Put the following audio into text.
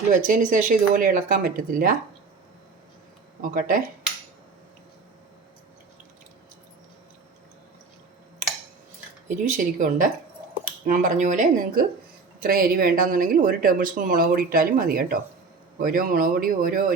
ഇത് വെച്ചതിന് ശേഷം ഇതുപോലെ ഇളക്കാൻ പറ്റത്തില്ല. നോക്കട്ടെ, എരിവ് ശരിക്കുമുണ്ട്. ഞാൻ പറഞ്ഞ പോലെ നിങ്ങൾക്ക് ഇത്രയും എരിവ് വേണ്ടാന്നുണ്ടെങ്കിൽ 1 ടേബിൾ സ്പൂൺ മുളക് പൊടി ഇട്ടാലും മതി കേട്ടോ. ഓരോ മുളക് പൊടി ഓരോ.